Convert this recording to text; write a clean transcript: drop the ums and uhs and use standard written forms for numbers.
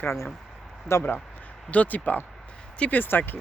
Ekranie. Dobra, do tipa. Tip jest taki.